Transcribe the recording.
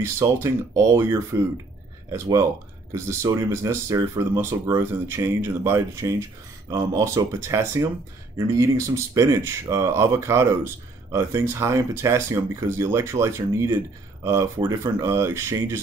Salting all your food as well, because the sodium is necessary for the muscle growth and the change and the body to change. Also potassium. You're going to be eating some spinach, avocados, things high in potassium, because the electrolytes are needed for different exchanges.